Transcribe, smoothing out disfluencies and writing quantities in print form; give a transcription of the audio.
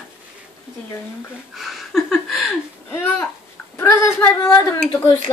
Зелененькая. Ну, просто с мармеладом он такой.